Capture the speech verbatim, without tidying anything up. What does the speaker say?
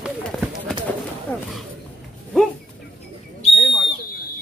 இதே மாதிரிதான்.